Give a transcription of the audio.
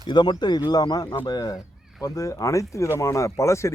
இதை மட்டும் இல்லாமல் நம்ம வந்து அனைத்து விதமான பழ செடி.